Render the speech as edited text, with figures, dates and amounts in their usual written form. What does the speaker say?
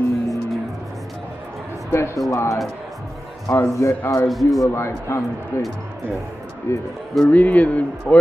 Specialize our view of like time and space. Yeah. Yeah. But reading is